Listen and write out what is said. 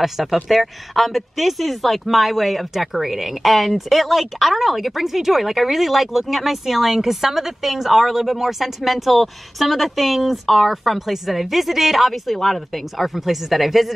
Of stuff up there. But this is like my way of decorating, and it like, I don't know, like it brings me joy. Like I really like looking at my ceiling because some of the things are a little bit more sentimental. Some of the things are from places that I visited. Obviously, a lot of the things are from places that I visited.